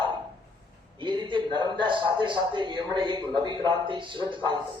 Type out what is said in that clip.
આવી. એ રીતે નર્મદા સાથે સાથે એમણે એક નવી ક્રાંતિ, શ્વેત ક્રાંતિ.